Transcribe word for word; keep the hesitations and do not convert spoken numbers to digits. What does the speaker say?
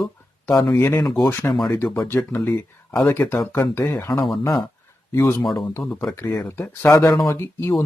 ತಾನು ಏನೇನು ಘೋಷಣೆ ಮಾಡಿದ್ಯೋ ಬಜೆಟ್ನಲ್ಲಿ ಅದಕ್ಕೆ ತಕ್ಕಂತೆ ಹಣವನ್ನ ಯೂಸ್ ಮಾಡುವಂತ ಒಂದು ಪ್ರಕ್ರಿಯೆ ಇರುತ್ತೆ. ಸಾಧಾರಣವಾಗಿ ಈ ಒಂದು.